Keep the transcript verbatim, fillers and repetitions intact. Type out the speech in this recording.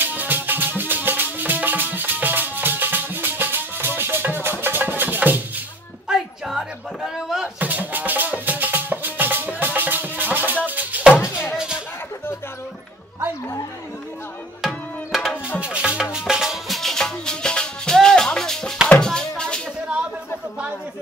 आई चार बंदरवा। हम जब आई। ए, हम हम कायदे से रहो, बिल्कुल तो फायदे से।